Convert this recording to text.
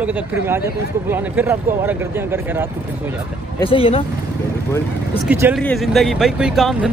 तक फिर मैं आ जाता हूँ उसको बुलाने, फिर रात को हमारा गर्दियाँ करके रात को फिर सो जाता है। ऐसे ही है ना? बिल्कुल। इसकी चल रही है ज़िंदगी भाई, कोई काम धंधा।